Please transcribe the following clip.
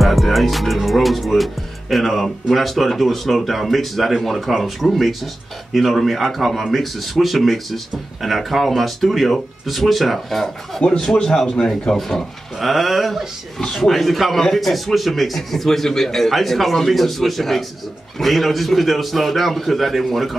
Out there. I used to live in Rosewood, and when I started doing slow down mixes, I didn't want to call them screw mixes. You know what I mean? I call my mixes Swisher mixes, and I call my studio the Swisha House. Where the Swisha House name come from? I used to call my mixes Swisher mixes. Swisher. I used to call my mixes Swisher mixes. And, you know, just because they were slowed down because I didn't want to call